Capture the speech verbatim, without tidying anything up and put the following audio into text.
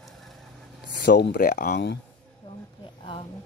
សូមព្រះអង្គ សូមព្រះអង្គ។